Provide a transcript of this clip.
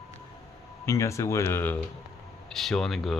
应该是为了修那个。